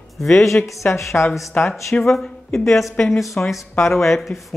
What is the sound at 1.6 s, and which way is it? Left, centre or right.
A woman's voice, centre.